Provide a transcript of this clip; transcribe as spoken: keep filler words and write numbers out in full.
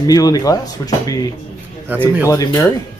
Meal in a glass, which would be a That's a meal. Bloody Mary.